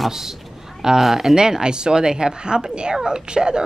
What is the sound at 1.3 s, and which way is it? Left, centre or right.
Speech, right.